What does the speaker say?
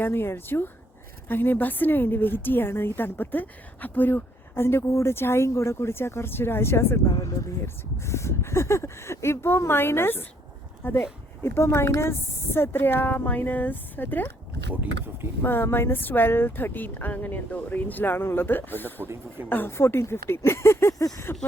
എന്ന് വിചാരിച്ചു. അങ്ങനെ ബസ്സിന് വേണ്ടി വെയിറ്റ് ചെയ്യാണ് ഈ തണുപ്പത്ത്. അപ്പോൾ ഒരു അതിന്റെ കൂടെ ചായയും കൂടെ കുടിച്ചാൽ കുറച്ചൊരു ആശ്വാസം ഉണ്ടാവുമല്ലോ എന്ന് വിചാരിച്ചു. ഇപ്പോൾ മൈനസ്, അതെ, ഇപ്പോൾ മൈനസ് എത്രയാ? മൈനസ് എത്രയാ? 14, 15. -12, 13 അങ്ങനെ എന്തോ റേഞ്ചിലാണുള്ളത്. 14, 15. 14, 15.